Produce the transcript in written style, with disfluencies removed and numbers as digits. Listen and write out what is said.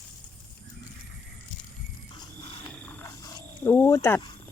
รู้ตัด